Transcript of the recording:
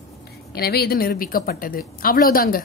எனவே இது நிரூபிக்கப்பட்டது. அவ்வளவுதாங்க.